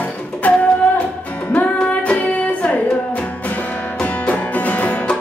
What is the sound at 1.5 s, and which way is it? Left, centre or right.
Music, left.